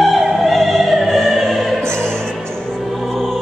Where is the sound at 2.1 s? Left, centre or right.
Centre.